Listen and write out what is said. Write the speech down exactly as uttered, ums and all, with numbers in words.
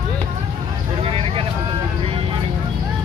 Ngene iki ana.